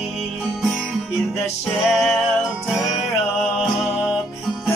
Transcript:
In the shelter of